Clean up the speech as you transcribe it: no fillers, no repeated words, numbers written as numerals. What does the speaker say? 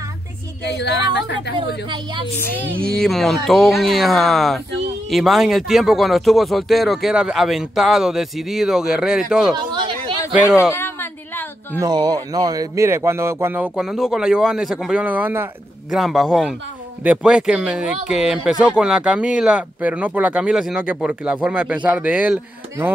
Antes sí que era hombre, pero caía bien. Sí, montón, hija. Y más en el tiempo cuando estuvo soltero, que era aventado, decidido, guerrero y todo. Pero era mandilado todo. No, mire, cuando anduvo con la Giovanna y se acompañó con la Giovanna, gran bajón. Después que empezó con la Camila, pero no por la Camila, sino que por la forma de pensar de él, no.